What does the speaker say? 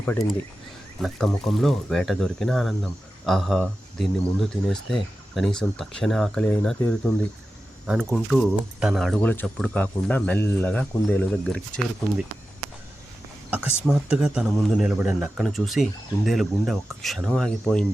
పడింది. నక్క ముఖంలో వేట దొరికిన ఆనందం. ఆహా, దీన్ని ముందు తినేస్తే కనీసం తక్షణ ఆకలి అయినా తీరుతుంది అనుకుంటూ తన అడుగుల చప్పుడు కాకుండా మెల్లగా కుందేలు దగ్గరికి చేరుకుంది. అకస్మాత్తుగా తన ముందు నిలబడిన నక్కను చూసి కుందేలు గుండె ఒక్క క్షణం ఆగిపోయింది.